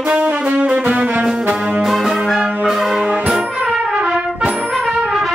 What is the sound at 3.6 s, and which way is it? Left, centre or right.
Brass instrument, centre.